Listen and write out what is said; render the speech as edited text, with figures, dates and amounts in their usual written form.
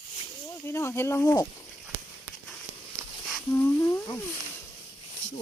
โอ้ยพี่น้องเห็นละโงก